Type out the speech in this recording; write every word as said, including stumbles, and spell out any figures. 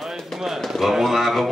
Vamos lá, vamos.